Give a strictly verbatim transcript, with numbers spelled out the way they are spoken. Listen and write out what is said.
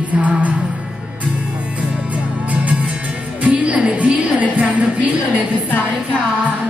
Pillole, pillole, prendo pillole per stare calma.